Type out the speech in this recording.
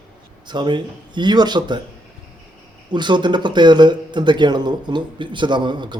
സ്വാമി, ഈ വർഷത്തെ ഉത്സവത്തിന്റെ പ്രത്യേകത എന്തൊക്കെയാണെന്ന് ഒന്ന് വിശദമാക്കാം.